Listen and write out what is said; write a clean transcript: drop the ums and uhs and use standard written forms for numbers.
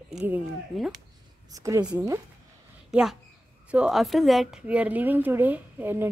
giving them, you know. It's crazy, you know. Yeah. So after that, we are leaving today and.